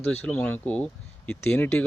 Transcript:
దశలో మనకు ఈ తేనెటీగ.